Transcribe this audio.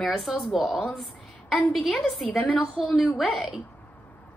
Marisol's walls and began to see them in a whole new way.